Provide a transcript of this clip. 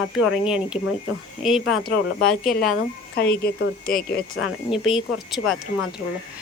ഉറങ്ങി എണീക്കുമ്പോഴേക്കും ഈ പാത്രമേ ഉള്ളൂ. ബാക്കി എല്ലാതും കഴുകിയൊക്കെ വൃത്തിയാക്കി വെച്ചതാണ്. ഇനിയിപ്പോൾ ഈ കുറച്ച് പാത്രം മാത്രമേ ഉള്ളൂ.